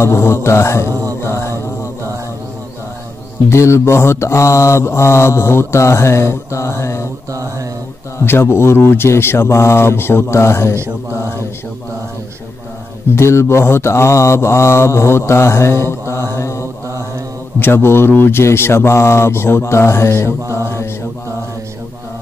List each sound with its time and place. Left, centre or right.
0.0 s mantra: left
3.4 s mantra: left
8.3 s mantra: left
13.1 s mantra: left